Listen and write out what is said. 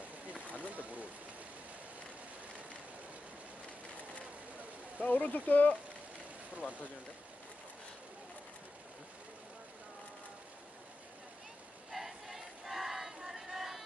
갔는데 모르고. 자, 오른쪽도. 서로 안 터지는데?